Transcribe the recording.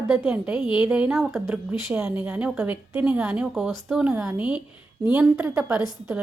పద్ధతి అంటే ఏదైనా ఒక దృగ్విషయాన్ని కానీ, ఒక వ్యక్తిని కానీ, ఒక వస్తువును కానీ నియంత్రిత పరిస్థితులలో.